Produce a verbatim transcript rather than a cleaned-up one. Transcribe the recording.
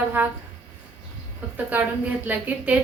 भाग फक्त काढून घेतला की ते.